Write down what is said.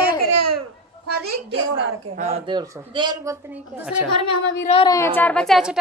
हाँ, देवर सब। दूसरे घर में हम अभी रह रहे हैं, चार बच्चा है छोटा।